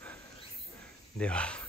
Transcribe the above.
では。